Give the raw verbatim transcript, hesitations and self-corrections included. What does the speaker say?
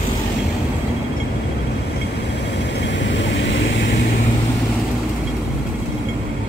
(no speech)